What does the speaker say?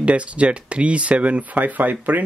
DeskJet 3755 printer.